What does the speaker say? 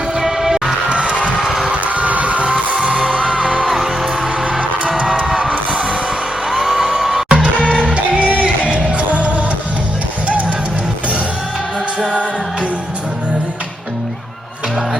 Not trying to be dramatic, but I